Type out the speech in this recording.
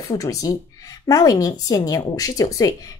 副主席。马伟明现年59岁。